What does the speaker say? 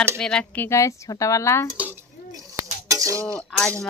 पे रख के गए छोटा वाला। तो आज हम।